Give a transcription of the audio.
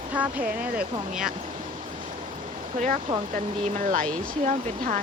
ท่าแพแน่เลยคลองเนี้ย เขาเรียกว่าคลองจันดีมันไหลเชื่อมเป็นทาง